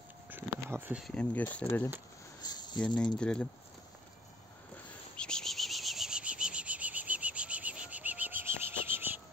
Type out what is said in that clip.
Şöyle hafif yem gösterelim. Yerine indirelim.